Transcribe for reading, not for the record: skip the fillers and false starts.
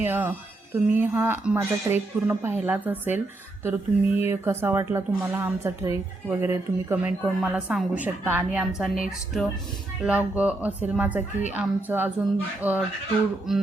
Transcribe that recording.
तुम्ही हा माझा ट्रेक पूर्ण पाहिलाच असेल, तर तुम्ही कसा वाटला तुम्हाला आमचा ट्रेक वगैरे तुम्ही कमेंट करून मला सांगू शकता. आणि आमचा नेक्स्ट व्लॉग असेल माझा की आमचं अजून टूर.